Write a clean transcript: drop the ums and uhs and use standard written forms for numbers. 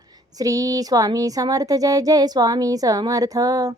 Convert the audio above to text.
Shri Swami Samarth Jai Jai Swami Samarth.